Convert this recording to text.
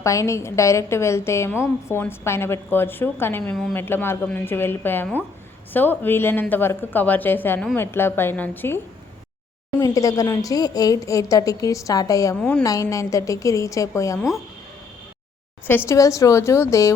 పైన డైరెక్ట్ వెళ్తే ఏమో ఫోన్స్ పైన పెట్టుకోవచ్చు, కానీ మేము మెట్ల మార్గం నుంచి వెళ్ళిపోయాము. సో వీలైనంత వరకు కవర్ చేశాను మెట్ల పైనుంచి. మేము ఇంటి దగ్గర నుంచి 8, 8:30కి స్టార్ట్ అయ్యాము. 9, 9:30కి రీచ్ అయిపోయాము. ఫెస్టివల్స్ రోజు.